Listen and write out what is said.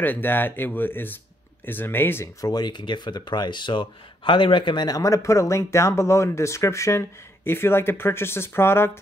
And that it is amazing for what you can get for the price. So highly recommend it. I'm going to put a link down below in the description if you'd like to purchase this product.